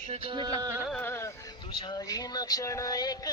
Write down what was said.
मीठ लागतंय ना? तुझ्या क्षण एक.